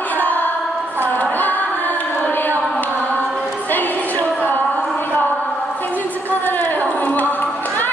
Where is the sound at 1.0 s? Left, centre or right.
Left.